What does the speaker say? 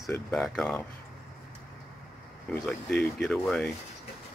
Said back off. He was like, dude, get away.